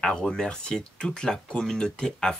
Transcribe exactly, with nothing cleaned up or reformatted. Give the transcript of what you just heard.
À remercier toute la communauté.